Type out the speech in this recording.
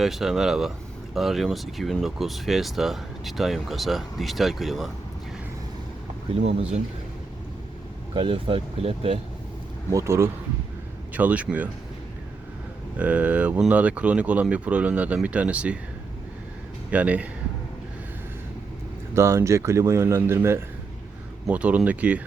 Arkadaşlar merhaba. Aracımız 2009 Fiesta titanyum kasa, dijital klima. Klimamızın kalorifer klepe motoru çalışmıyor. Bunlar da kronik olan bir problemlerden bir tanesi. Yani daha önce klima yönlendirme motorundaki